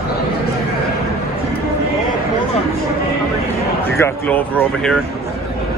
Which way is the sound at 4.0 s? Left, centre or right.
Centre.